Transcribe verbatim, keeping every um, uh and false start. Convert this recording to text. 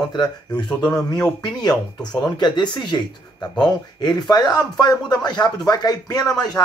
Eu estou dando a minha opinião. Estou falando que é desse jeito, tá bom? Ele faz, ah, faz, muda mais rápido, vai cair pena mais rápido.